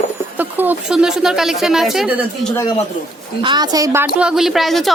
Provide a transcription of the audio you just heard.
তো খুব সুন্দর সুন্দর কালেকশন আছে। 300 টাকা মাত্র। আচ্ছা, এই বাটুয়াগুলি প্রাইস হচ্ছে।